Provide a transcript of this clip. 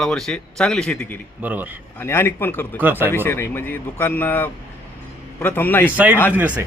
वर्षे चांगली शेती केली. आणि अनेक पण करतोय, असा विषय नाही. म्हणजे दुकान प्रथम नाही, साईड बिझनेस आहे.